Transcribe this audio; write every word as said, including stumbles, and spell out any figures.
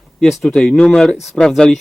Jest tutaj numer, sprawdzaliśmy.